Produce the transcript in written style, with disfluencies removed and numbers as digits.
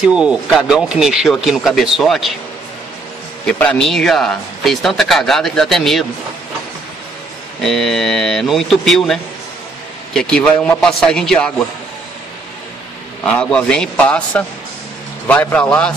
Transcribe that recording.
O cagão que mexeu aqui no cabeçote, que pra mim já fez tanta cagada que dá até medo. Não entupiu, né? Que aqui vai uma passagem de água. A água vem, passa, vai pra lá,